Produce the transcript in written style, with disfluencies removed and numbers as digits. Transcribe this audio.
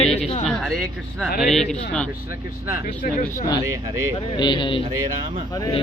Hare Krishna. Hare Krishna. Hare Krishna. Krishna Krishna. Krishna Krishna. Hare Hare. Hare Hare. Hare Rama.